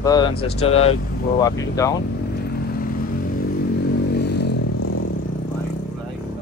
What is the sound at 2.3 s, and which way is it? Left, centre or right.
Vehicle, left.